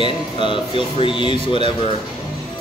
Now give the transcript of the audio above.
Again, feel free to use whatever.